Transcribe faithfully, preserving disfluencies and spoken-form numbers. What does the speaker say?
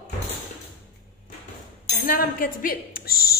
هنا راهم كاتبين.